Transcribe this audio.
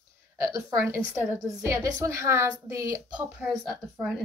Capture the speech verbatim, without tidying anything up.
at the front instead of the zip. Yeah, this one has the poppers at the front.